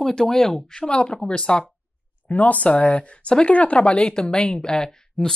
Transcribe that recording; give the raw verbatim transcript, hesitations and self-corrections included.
Cometeu um erro? Chama ela para conversar. Nossa, é, sabia que eu já trabalhei também é, no